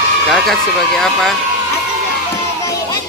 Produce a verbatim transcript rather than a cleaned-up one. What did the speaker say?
Kakak sebagai apa? Aku sebagai.